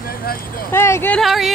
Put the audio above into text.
Hey, good. How are you?